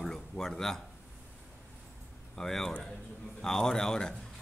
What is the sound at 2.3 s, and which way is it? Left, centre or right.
A man's voice, centre.